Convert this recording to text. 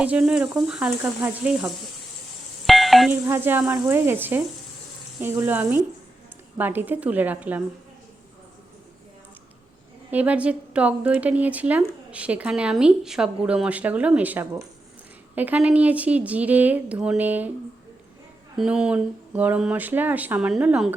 এই জন্য এরকম হালকা ভাজলেই হবে। পনির ভাজা আমার হয়ে গেছে, এগুলো আমি বাটিতে তুলে রাখলাম। এবার যে টক দইটা নিয়েছিলাম সেখানে আমি সব গুঁড়ো মশলাগুলো মেশাবো। এখানে নিয়েছি জিরে, ধনে, নুন, গরম মশলা আর সামান্য লঙ্কা।